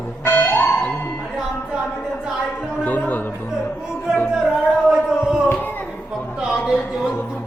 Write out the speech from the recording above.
आणि आमचं आम्ही त्यांचं ऐकलं दोन वर, दोन वर. फुकटचा राडा व्हायचो. फक्त आदेश देऊन.